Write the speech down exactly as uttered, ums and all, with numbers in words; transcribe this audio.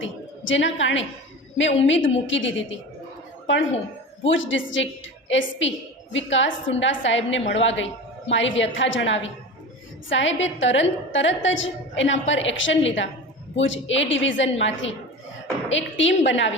જેના કારણે મેં ઉમ્મીદ મૂકી દીધી હતી. પણ હું ભુજ ડિસ્ટ્રિક્ટ એસપી વિકાસ સુંડા સાહેબને મળવા ગઈ, મારી વ્યથા જણાવી. સાહેબે તરત તરત જ એના પર એક્શન લીધા. ભુજ એ ડિવિઝનમાંથી એક ટીમ બનાવી.